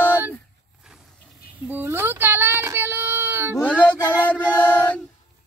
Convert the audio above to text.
Blue colour balloon. Blue colour balloon.